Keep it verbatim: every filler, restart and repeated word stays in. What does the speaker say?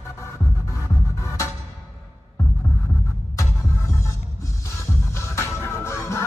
(no speech)